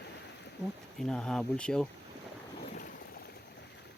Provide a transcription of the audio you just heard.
Oh, hinahabol siya oh.